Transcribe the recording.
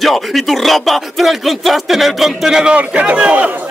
Yo y tu ropa te la encontraste en el contenedor. ¿Qué te fue?